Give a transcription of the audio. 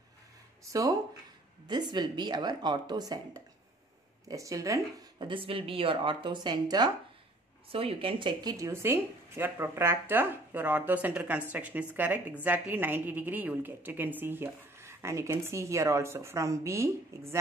So this will be our orthocenter. Yes, children, so this will be your orthocenter. So you can check it using your protractor. Your orthocenter construction is correct. Exactly 90 degree you will get. You can see here. And you can see here also from B,